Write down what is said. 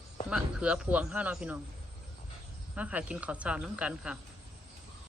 มะเขือพวงค่ะเนาะพี่น้อง มาค่ะกินข้าวเช้านำกันค่ะ